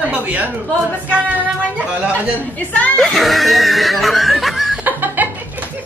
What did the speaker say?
Bawi yan. Bogus ka na naman yan. Bahala ka dyan. Isa!